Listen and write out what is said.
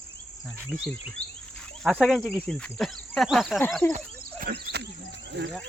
हा, घे सेल्फी. हा, सगळ्यांची घे सेल्फी.